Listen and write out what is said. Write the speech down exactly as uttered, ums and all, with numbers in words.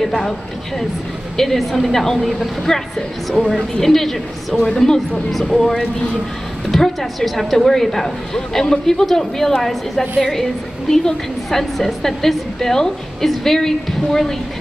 About because it is something that only the progressives or the indigenous or the Muslims or the, the protesters have to worry about. And what people don't realize is that there is legal consensus that this bill is very poorly.